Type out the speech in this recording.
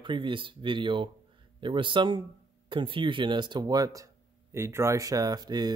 Previous video, there was some confusion as to what a Driveshaft is.